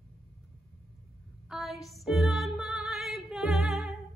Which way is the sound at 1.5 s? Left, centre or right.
Centre.